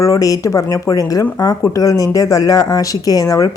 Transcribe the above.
അവളോട് ഏറ്റു പറഞ്ഞപ്പോഴെങ്കിലും ആ കുട്ടികൾ നിന്റേതല്ല ആഷിക്കേ എന്നവൾ.